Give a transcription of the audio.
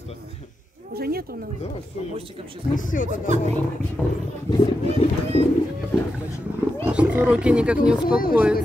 Уже нет у нас? Да, все. Ну все тогда. Что Рокки никак не успокоится.